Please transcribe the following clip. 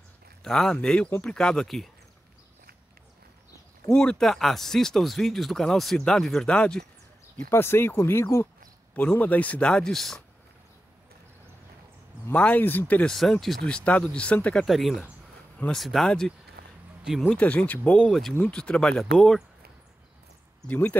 Tá meio complicado aqui. Curta, assista os vídeos do canal Cidade Verdade e passeie comigo por uma das cidades mais interessantes do estado de Santa Catarina. Uma cidade de muita gente boa, de muito trabalhador, de muita